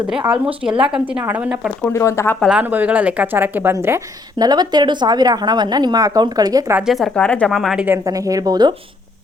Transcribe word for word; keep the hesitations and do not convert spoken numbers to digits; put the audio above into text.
Almost ಎಲ್ಲ ಕಂತಿನ ಹಣವನ್ನು ಪಡೆದುಕೊಂಡಿರುವಂತಹ ಫಲಾನುಭವಿಗಳ ಲೆಕ್ಕಾಚಾರಕ್ಕೆ ಬಂದರೆ ನಲವತ್ತೆರಡು ಸಾವಿರ ಹಣವನ್ನು ನಿಮ್ಮ ಅಕೌಂಟ್ಗಳಿಗೆ ರಾಜ್ಯ ಸರ್ಕಾರ ಜಮಾ ಮಾಡಿದೆ ಅಂತಲೇ ಹೇಳ್ಬೋದು.